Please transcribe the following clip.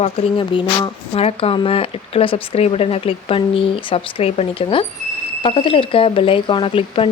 பார்க்குறீங்க அப்படின்னா மறக்காமல் red colour subscribe பட்டனை கிளிக் பண்ணி சப்ஸ்கிரைப் பண்ணிக்கோங்க. பக்கத்தில் இருக்க பெல் ஐக்கானை கிளிக் பண்ணி.